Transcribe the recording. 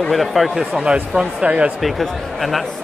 With a focus on those front stereo speakers, and that's